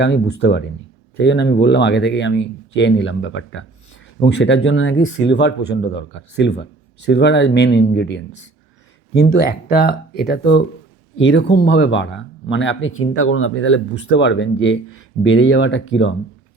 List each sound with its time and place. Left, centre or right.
0.0 s speech: left